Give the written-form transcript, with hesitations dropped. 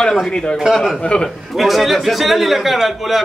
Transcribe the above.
La maquinita, Pixelale la cara al polaco.